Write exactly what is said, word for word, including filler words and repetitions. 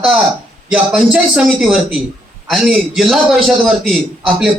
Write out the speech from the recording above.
आता या पंचायत समितीवरती आणि जिल्हा परिषदवरती आपले.